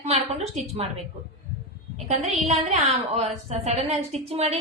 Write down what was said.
ಮಾಡ್ಕೊಂಡು ಸ್ಟಿಚ್ ಮಾಡಬೇಕು. ಯಾಕಂದ್ರೆ ಇಲ್ಲಾಂದ್ರೆ ಸಡನ್ ಆಗಿ ಸ್ಟಿಚ್ ಮಾಡಿ.